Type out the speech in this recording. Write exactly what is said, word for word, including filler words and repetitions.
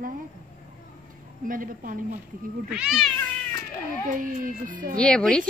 मैंने पानी मारती थी वो डरती गई गुस्सा। ये बड़ी।